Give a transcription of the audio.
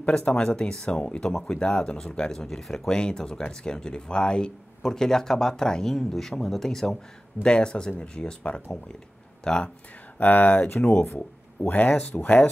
Prestar mais atenção e tomar cuidado nos lugares onde ele frequenta, os lugares que é onde ele vai, porque ele acaba atraindo e chamando a atenção dessas energias para com ele, tá? De novo, o resto